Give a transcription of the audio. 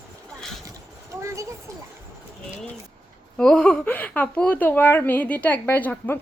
কোন দিকে ছিল? ও আপু, তোমার মেহেদিটা একবার ঝকমক।